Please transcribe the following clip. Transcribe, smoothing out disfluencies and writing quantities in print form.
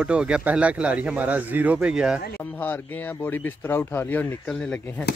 हो गया, पहला खिलाड़ी हमारा 0 पे गया है। हम हार गए हैं, बोरी बिस्तरा उठा लिया और निकलने लगे हैं।